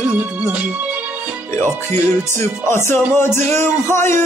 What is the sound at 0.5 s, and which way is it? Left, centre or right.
Speech, right.